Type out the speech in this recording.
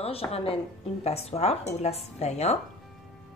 Je ramène une passoire ولا صفايه.